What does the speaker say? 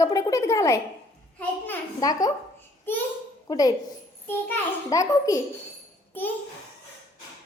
कपडे कुठे आहेत घालाय? आहेत ना. दाखव. ते. कुठे आहेत? ते काय? दाखव की. ते.